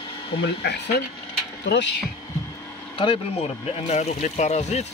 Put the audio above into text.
ومن الأحسن ترش قريب المغرب، لأن هذوك les parasites.